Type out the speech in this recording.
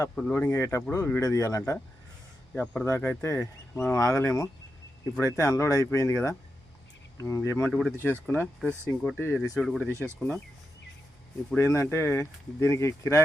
అప్పుడు లోడింగ్ అయ్యేటప్పుడు వీడియో తీయాలంట. అప్పటిదాకా అయితే మనం ఆగలేము. ఇప్పుడైతే అన్లోడ్ అయిపోయింది కదా, అమౌంట్ కూడా తీసేసుకున్నా, ప్లస్ ఇంకోటి రిసీవ్డ్ కూడా తీసేసుకున్నా. ఇప్పుడు ఏంటంటే దీనికి కిరాయి.